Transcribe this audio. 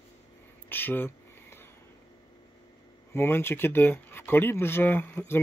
3. W momencie, kiedy w Kolibrze